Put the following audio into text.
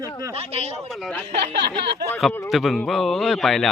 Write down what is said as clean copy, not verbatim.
ครับ แต่เบิ่ง โอ้ย ไปแล้ว